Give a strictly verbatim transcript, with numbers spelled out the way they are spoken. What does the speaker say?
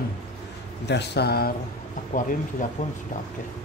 Dasar akuarium saja pun sudah okey.